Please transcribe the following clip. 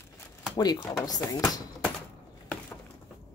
What do you call those things?